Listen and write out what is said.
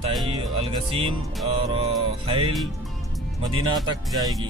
अल-गसीम और हाइल मदीना तक जाएगी।